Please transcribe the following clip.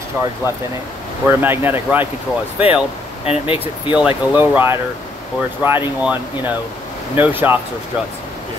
Charge left in it, where the magnetic ride control has failed, and it makes it feel like a lowrider, or it's riding on, you know, no shocks or struts.